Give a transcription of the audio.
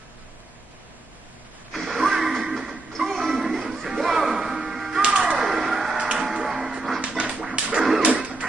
3, 2, 1, go!